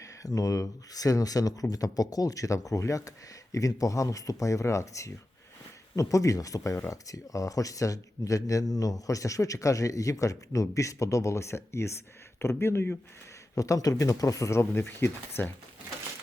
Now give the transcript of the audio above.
Ну, сильно-сильно крупний там покол чи там кругляк, і він погано вступає в реакцію. Ну, повільно вступає в реакцію. А хочеться, ну, хочеться швидше, каже, їм каже, ну, більш сподобалося із турбіною. То там турбіна просто зроблений вхід в це.